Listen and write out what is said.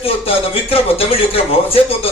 Vikram, Tamil Vikram Sethu ಅಂತ.